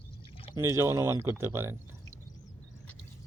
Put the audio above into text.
নিজে অনুমান করতে পারেন।